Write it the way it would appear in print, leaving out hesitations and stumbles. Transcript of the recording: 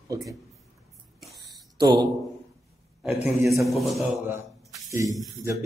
Okay, तो I think ये सबको पता होगा कि जब।